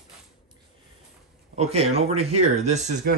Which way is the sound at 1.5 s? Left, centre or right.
Right.